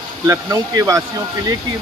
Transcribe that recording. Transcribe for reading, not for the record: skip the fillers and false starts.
लखनऊ के वासियों के लिए कि।